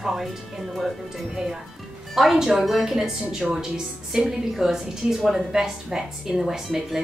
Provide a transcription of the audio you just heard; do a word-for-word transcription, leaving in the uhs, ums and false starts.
Pride in the work that we do here. I enjoy working at Saint George's simply because it is one of the best vets in the West Midlands.